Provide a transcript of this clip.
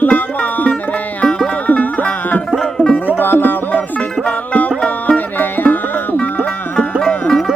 মন রে আমার, গুরু বল মুর্শিদ বল মন রে আমার।